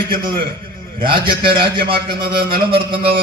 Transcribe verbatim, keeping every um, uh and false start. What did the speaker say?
രാജ്യത്തെ രാജ്യമാക്കുന്നത്, നിലനിർത്തുന്നത്.